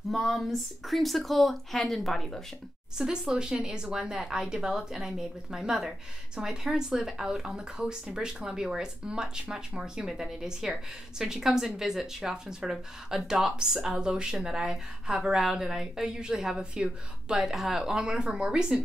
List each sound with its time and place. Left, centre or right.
0.1 s speech: centre
3.0 s speech: centre